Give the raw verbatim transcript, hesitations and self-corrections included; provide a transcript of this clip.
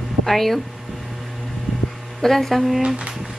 Are you? Look at Summer.